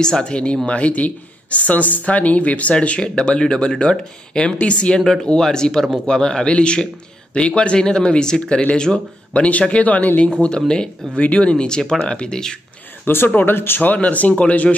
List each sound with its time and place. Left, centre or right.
0.0 s speech: centre; by 3.0 s left
3.0 s speech: left
4.9 s speech: centre
9.3 s speech: left
11.5 s speech: left
13.0 s speech: left
13.5 s speech: left
13.8 s speech: left